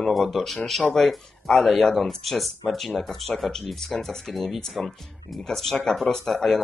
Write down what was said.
Do Czynszowej, ale jadąc przez Marcina Kasprzaka, czyli skręca w Skierniewicką, Kasprzaka prosta, a Jana